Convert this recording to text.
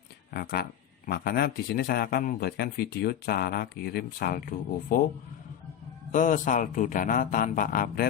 Nah, makanya di sini saya akan membuatkan video cara kirim saldo OVO ke saldo Dana tanpa upgrade.